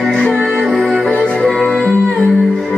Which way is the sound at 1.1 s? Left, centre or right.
Centre.